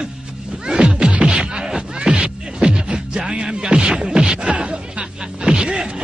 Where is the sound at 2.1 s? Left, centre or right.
Right.